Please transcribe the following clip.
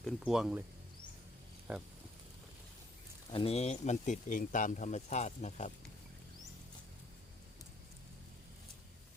เป็นพวงเลย ครับ อันนี้มันติดเองตามธรรมชาตินะครับ